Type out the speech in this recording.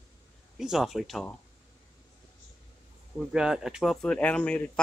He's awfully tall. We've got a 12-foot animated